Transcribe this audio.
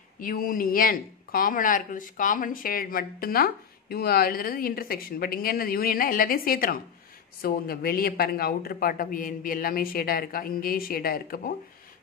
Union காமனாக இருக்கிறது, common shade மட்டும்தான் எழுதுறது இன்டர்செக்ஷன். பட் இங்கே என்னது? யூனியன்னா எல்லாத்தையும் சேர்த்துறணும். ஸோ இங்கே வெளியே பாருங்கள், outer part of A and B எல்லாமே ஷேடாக இருக்கா? இங்கேயும் ஷேடாக இருக்கப்போ.